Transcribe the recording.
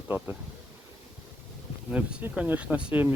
Результати. Не всі, конечно, сім'ї.